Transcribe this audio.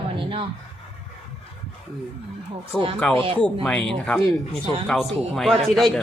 วันนี้เนาะ อืม หก ทูบเก่าทูบใหม่นะครับ มีทูบเก่าทูบใหม่ ก็สิได้ นะครับเด้อ